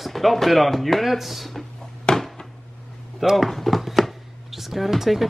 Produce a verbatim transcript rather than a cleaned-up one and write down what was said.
Don't bid on units. Don't. Just gotta take a